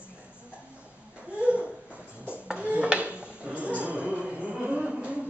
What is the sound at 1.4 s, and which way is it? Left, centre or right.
A woman's voice, right.